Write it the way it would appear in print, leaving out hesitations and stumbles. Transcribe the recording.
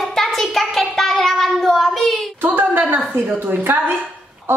Esta chica que está grabando a mí. ¿Tú dónde has nacido tú? ¿En Cádiz?